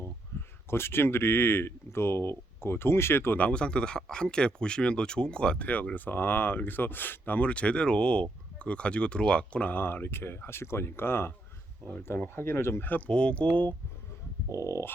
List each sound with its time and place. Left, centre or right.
0.0 s speech: left
3.3 s speech: left
5.6 s speech: left
9.7 s speech: left
12.8 s speech: left
13.1 s speech: left
14.5 s dog: left